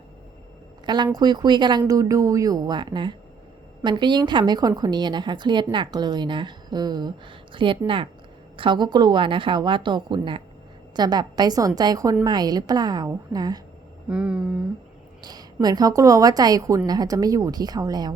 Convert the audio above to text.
กำลังคุยคุยกำลังดูดูอยู่อะนะ มันก็ยิ่งทำให้คนคนนี้นะคะ เครียดหนักเลยนะ เออ เครียดหนัก เขาก็กลัวนะคะ ว่าตัวคุณนะ จะแบบไปสนใจคนใหม่หรือเปล่านะ เหมือนเขากลัวว่าใจคุณนะคะ จะไม่อยู่ที่เขาแล้ว